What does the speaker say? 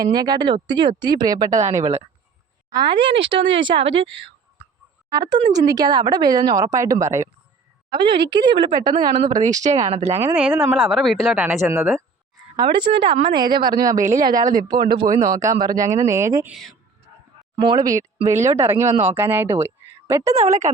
എന്നെക്കാട്ടിൽ ഒത്തിരി ഒത്തിരി പ്രിയപ്പെട്ടതാണ് ഇവള്. ആരെയാണ് ഇഷ്ടമെന്ന് ചോദിച്ചാൽ അവർ അർത്ഥമൊന്നും ചിന്തിക്കാതെ അവിടെ പേര് തന്നെ ഉറപ്പായിട്ടും പറയും. അവരൊരിക്കലും ഇവള് പെട്ടെന്ന് കാണുമെന്ന് പ്രതീക്ഷിച്ചേ കാണത്തില്ല. അങ്ങനെ നേരെ നമ്മൾ അവരുടെ വീട്ടിലോട്ടാണ് ചെന്നത്. അവിടെ ചെന്നിട്ട് അമ്മ നേരെ പറഞ്ഞു, ആ വെളിയിൽ ഒരാൾ നിപ്പുണ്ട്, പോയി നോക്കാൻ പറഞ്ഞു. അങ്ങനെ നേരെ മോള് വെളിയിലോട്ട് ഇറങ്ങി വന്ന് നോക്കാനായിട്ട് പോയി. പെട്ടെന്ന് അവളെ.